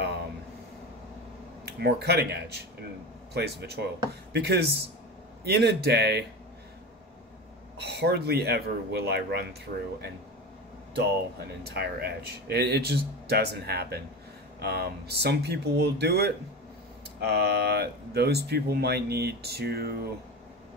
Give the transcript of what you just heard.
More cutting edge in place of a choil. Because in a day, hardly ever will I run through and dull an entire edge. It just doesn't happen. Some people will do it. Those people might need to